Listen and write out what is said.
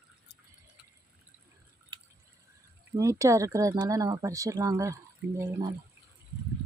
நீட்டாக இருக்கிறதுனால நம்ம பறிச்சிடலாங்க. இந்த இதனால.